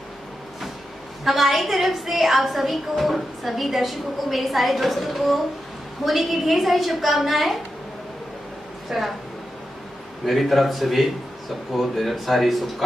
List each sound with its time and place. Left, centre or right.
1.2 s a woman's voice: centre
8.8 s a woman's voice: centre
10.2 s a woman's voice: centre